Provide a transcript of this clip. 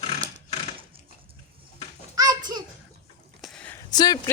Açın. Sürpriz.